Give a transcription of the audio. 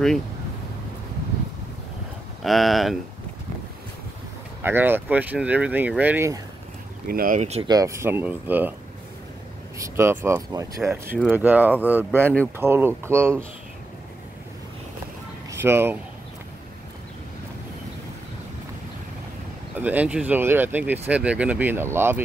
And I got all the questions, everything ready. You know, I even took off some of the stuff off my tattoo. I got all the brand new polo clothes. So the entrance over there, I think they said they're going to be in the lobby.